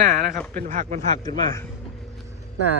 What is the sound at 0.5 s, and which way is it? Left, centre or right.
Speech, right.